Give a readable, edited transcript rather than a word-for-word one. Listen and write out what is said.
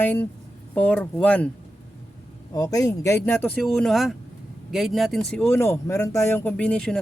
9, 4, 1. Okay, guide na to si 1 ha. Guide natin si 1. Meron tayong combination na